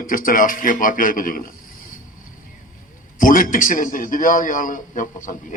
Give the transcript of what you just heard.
വ്യത്യസ്ത രാഷ്ട്രീയ പാർട്ടികളെ കുറിച്ച് പൊളിറ്റിക്സിൽ എന്റെ എതിരാളിയാണ് ഞാൻ പ്രസംഗിക്കുന്നത്.